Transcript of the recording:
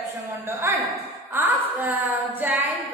ലക്ഷം കൊണ്ടോ ആണ്. ആ ജയന്റ്.